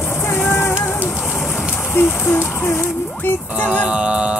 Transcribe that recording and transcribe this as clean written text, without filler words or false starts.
Pizza time, pizza time, pizza.